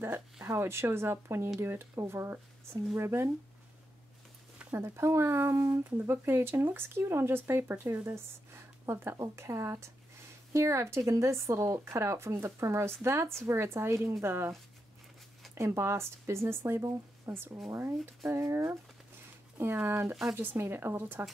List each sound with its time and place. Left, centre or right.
0.5 s speech: right
4.6 s speech: right
5.9 s speech: right
15.5 s speech: right
19.9 s speech: right